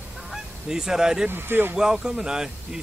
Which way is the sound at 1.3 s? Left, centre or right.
Right.